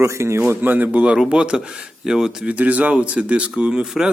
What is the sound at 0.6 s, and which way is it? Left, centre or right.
A man's voice, right.